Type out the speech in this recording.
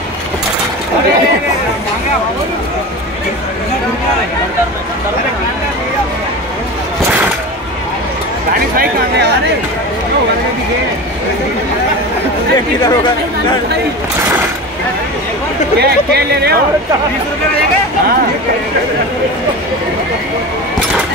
दानिश भाई कहाँ गए हमारे? किधर होगा? क्या ले रहे हो? 20 रुपए में। हाँ।